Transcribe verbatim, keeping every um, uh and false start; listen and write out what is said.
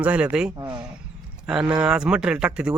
झाल्या ते. हा. आणि आज मटेरियल टाकते ती.